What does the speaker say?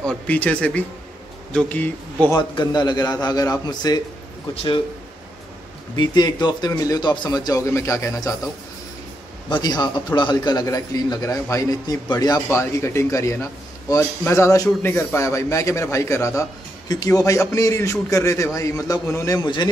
और पीछे से भी, जो कि बहुत गंदा लग रहा था। अगर आप मुझसे कुछ बीते 1-2 हफ्ते में मिले हो तो आप समझ जाओगे मैं क्या कहना चाहता हूँ। बाकी हाँ, अब थोड़ा हल्का लग रहा है, क्लीन लग रहा है। भाई ने इतनी बढ़िया बाल की कटिंग करी है ना, और मैं ज़्यादा शूट नहीं कर पाया भाई, मैं क्या मेरा भाई कर रहा था, क्योंकि वो भाई अपनी रील शूट कर रहे थे भाई, मतलब उन्होंने मुझे नहीं।